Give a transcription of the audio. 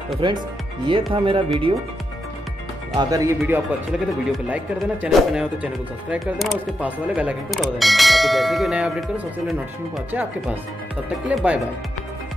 तो फ्रेंड्स ये था मेरा वीडियो। अगर ये वीडियो आपको अच्छा लगे तो वीडियो को लाइक कर देना, चैनल पर नए हो तो चैनल को सब्सक्राइब कर देना, उसके पास वाले बेल आइकन को दबा देना ताकि जैसे कि नया अपडेट करो सबसे पहले नोटिफिकेशन पहुंचे आपके पास। तब तक के लिए बाय बाय।